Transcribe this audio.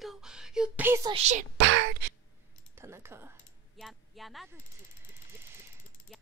Go, you piece of shit bird! Tanaka. 山口。